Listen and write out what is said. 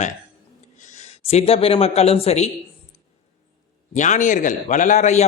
சித்த பெருமக்களும் சரி, ஞானியர்கள் வள்ளலார் ஐயா.